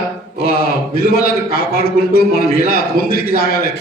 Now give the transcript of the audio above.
విలువలను కాపాడుకుంటూ మనం ఎలా ముందుకు సాగాలి.